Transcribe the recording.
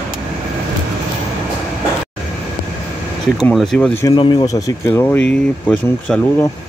Sí, como les iba diciendo, amigos, así quedó. Y pues un saludo.